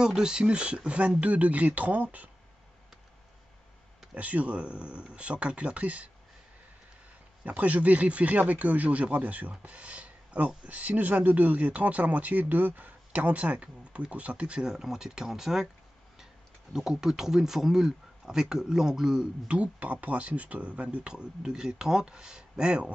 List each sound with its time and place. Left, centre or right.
0.0 s speech: centre; by 2.3 s right
4.1 s speech: right
7.4 s speech: right
14.7 s speech: centre
16.7 s speech: centre
19.4 s speech: right